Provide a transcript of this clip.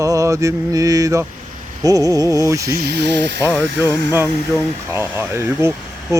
됩니다. 보시오 화전망정 갈고.